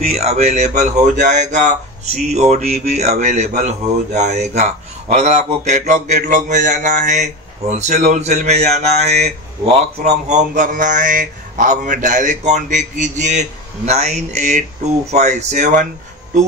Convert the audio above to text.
भी अवेलेबल हो जाएगा, COD भी अवेलेबल हो जाएगा। और अगर आपको कैटलॉग में जाना है, होलसेल में जाना है, work from home करना है, आप हमें डायरेक्ट कांटेक्ट कीजिए 98257।